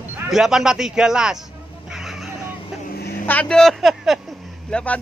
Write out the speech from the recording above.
843 las. Aduh. 8.